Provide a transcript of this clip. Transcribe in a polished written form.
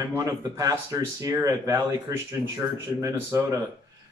I'm one of the pastors here at Valley Christian Church in Minnesota.